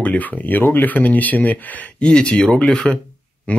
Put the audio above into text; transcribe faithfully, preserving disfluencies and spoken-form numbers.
Иероглифы. Иероглифы нанесены. И эти иероглифы.